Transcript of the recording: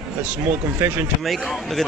A small confession to make. Look at